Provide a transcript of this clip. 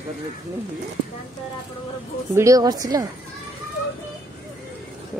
Video କରିଥିଲ।